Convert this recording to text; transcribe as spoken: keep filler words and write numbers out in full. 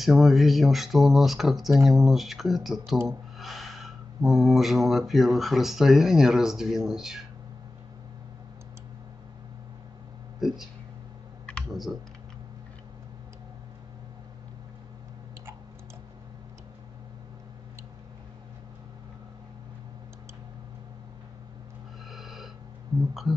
Если мы видим, что у нас как-то немножечко это, то мы можем, во-первых, расстояние раздвинуть. Эть, назад. Ну-ка.